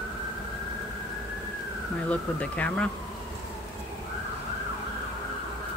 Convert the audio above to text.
Let me look with the camera.